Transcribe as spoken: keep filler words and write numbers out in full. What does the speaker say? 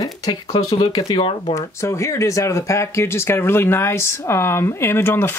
Take a closer look at the artwork. So here it is out of the package. It's got a really nice um, image on the